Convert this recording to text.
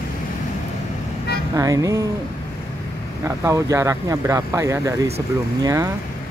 Nah, ini nggak tahu jaraknya berapa ya dari sebelumnya.